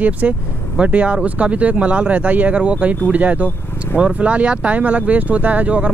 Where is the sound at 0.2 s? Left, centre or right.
Centre.